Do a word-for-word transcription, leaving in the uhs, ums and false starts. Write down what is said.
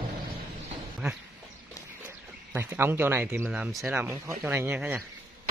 Này, cái ống chỗ này thì mình làm sẽ làm ống thoát chỗ này nha cả nhà.